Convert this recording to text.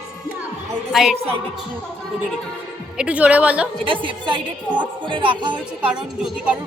আর এটা সেফ সাইডে ফোর্ট করে রেখেছে। একটু জোরে বলো। এটা safe সাইডে ফোর্ট করে রাখা হয়েছে, কারণ যদি কারোর